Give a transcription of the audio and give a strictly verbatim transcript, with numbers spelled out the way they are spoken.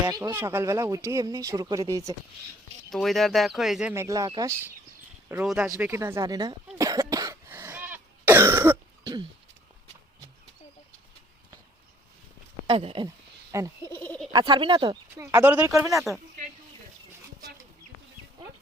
দেখো সকালবেলা উঠি এমনি শুরু করে দিয়েছে। তো ওয়েদার দেখো, এই যে মেঘলা আকাশ, রোদ আসবে কিনা জানি না। এই নে, এই নে, এই নে। আর ছাড়বি না তো? আর দৌড়াদৌড়ি করবি না তো?